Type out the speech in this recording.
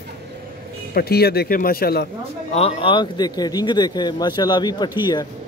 पट्ठी है देखे माशाल्लाह, आंख देखे, रिंग देखे माशाल्लाह, अभी पट्ठी है।